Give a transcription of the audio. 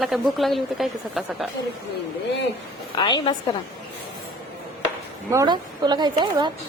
काय भूक लागली होती काय की सकाळ सकाळ? आई बस करा. बावडा, तुला खायचं आहे भात?